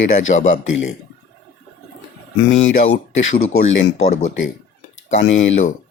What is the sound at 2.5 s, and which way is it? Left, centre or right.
Speech, left.